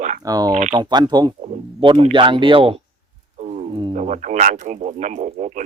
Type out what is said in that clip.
อ๋อต้องฟันธงบนอย่างเดียว เออแต่ว่าทั้งล่างทั้งบนน้ำโอ้โหเพิ่น